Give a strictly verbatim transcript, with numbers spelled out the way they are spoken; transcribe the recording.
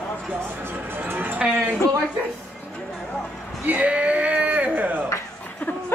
And go like this. Yeah!